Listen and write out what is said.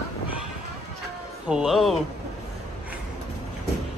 Hello.